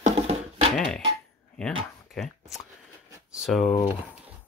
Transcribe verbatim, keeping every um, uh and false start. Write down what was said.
Okay, yeah, okay. So.